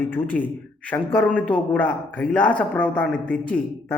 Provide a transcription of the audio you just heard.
చూచి శంకరునితో కూడా కైలాస పర్వతాన్ని తెచ్చి.